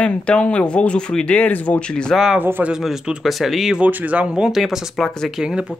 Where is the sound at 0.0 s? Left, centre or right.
Centre.